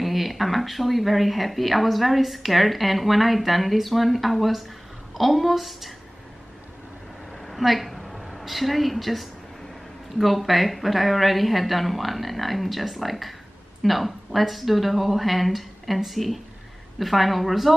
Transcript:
I'm actually very happy. I was very scared, and when I done this one, I was almost like, should I just go back? But I already had done one, and I'm just like, no, let's do the whole hand and see the final result.